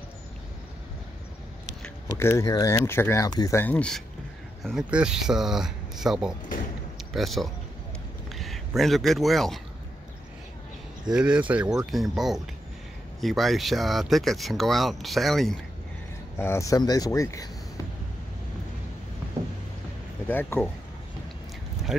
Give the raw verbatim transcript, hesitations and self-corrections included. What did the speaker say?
Okay, here I am checking out a few things. And look at this uh, sailboat vessel. Friends of Goodwill. It is a working boat. You buy uh, tickets and go out sailing uh, seven days a week. Isn't that cool?